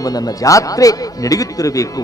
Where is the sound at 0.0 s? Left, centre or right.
Left.